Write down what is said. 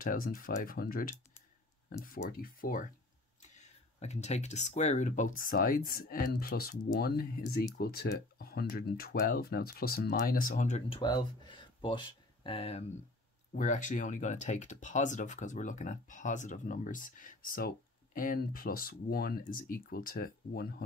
1,544. I can take the square root of both sides. N plus 1 is equal to 112. Now it's plus and minus 112, but we're actually only going to take the positive because we're looking at positive numbers. So n plus 1 is equal to 100.